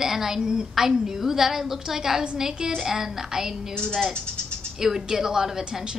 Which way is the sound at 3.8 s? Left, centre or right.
Centre.